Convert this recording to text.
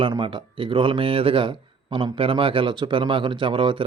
అనమాట. ఈ గృహాల మీదుగా మనం పెనుమాక వెళ్ళొచ్చు. పెనుమాక నుంచి అమరావతి.